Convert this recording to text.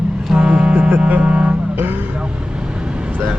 Все.